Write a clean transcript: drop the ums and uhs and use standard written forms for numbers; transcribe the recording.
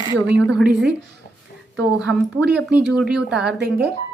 हो गई हूँ थोड़ी सी। तो हम पूरी अपनी ज्वेलरी उतार देंगे।